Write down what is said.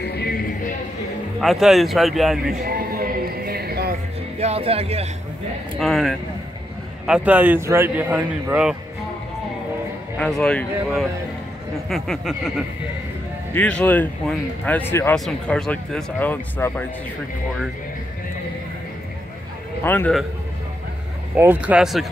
I thought he was right behind me. Yeah, I'll tag you. Alright. I thought he was right behind me, bro. I was like, whoa. Usually when I see awesome cars like this, I don't stop, I just record. Honda. Old classic.